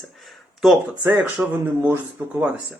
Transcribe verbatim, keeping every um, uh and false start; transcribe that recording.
Тобто, це якщо ви не можете спілкуватися.